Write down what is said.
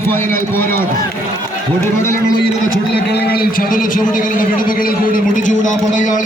Final പോരാട്ടം. ഒടിപടലങ്ങൾ ഉയരുന്ന ചുടലക്കളങ്ങളിൽ ചടുല ചുവടുകളുടെ വിടവുകളിൽ കൂടി മുടിചൂടാ പടയാളി.